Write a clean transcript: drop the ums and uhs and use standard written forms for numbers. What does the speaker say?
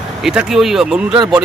এটা কি ওই মনুটার বডি?